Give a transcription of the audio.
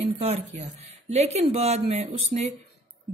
इनकार किया, लेकिन बाद में उसने।